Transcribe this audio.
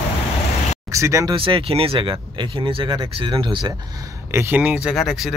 Accident হৈছে এইখিনি জেগাত, এইখিনি জেগাত এক্সিডেণ্ট হৈছে, এইখিনি জেগাত এক্সিডেণ্ট।